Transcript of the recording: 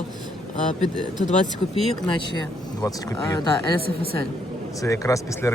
Під то 20 копійок, наче 20 копійок. Да, РСФСР. Це якраз після.